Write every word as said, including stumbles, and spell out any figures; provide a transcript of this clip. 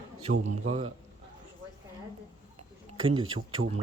ชุมก็ ขึ้นอยู่ชุกชุม